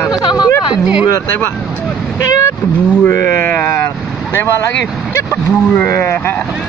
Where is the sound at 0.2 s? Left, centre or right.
Left.